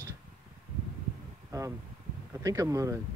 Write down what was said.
I think I'm gonna